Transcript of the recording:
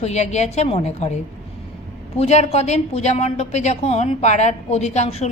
হইয়া গিয়াছে মনে করে। পূজার কদিন পূজা মণ্ডপে যখন পাড়ার অধিকাংশ।